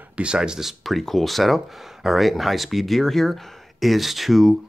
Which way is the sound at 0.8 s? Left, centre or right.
Centre.